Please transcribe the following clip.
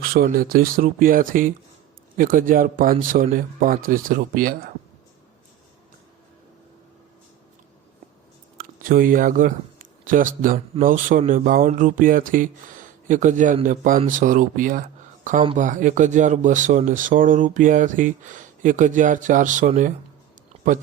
130 રૂપિયાથી 1535 રૂપિયા. જોઈએ આગળ, જસદણ 952 રૂપિયાથી 1500 રૂપિયા. ખાંભા 1216 રૂપિયાથી 1400.